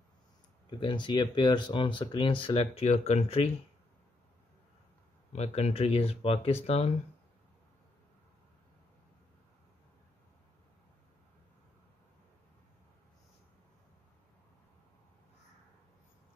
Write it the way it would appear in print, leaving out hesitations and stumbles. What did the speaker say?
You can see appears on screen. Select your country. My country is Pakistan.